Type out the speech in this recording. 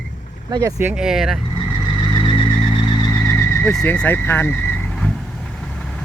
น่าจะเสียงแอร์นะ เฮ้ยเสียงสายพาน